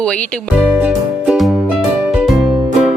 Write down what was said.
White.